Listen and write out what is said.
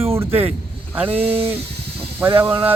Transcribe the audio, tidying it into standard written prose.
उडते आणि पर्यावरणात.